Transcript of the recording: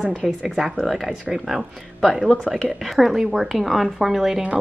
Doesn't taste exactly like ice cream though, but it looks like it. Currently working on formulating a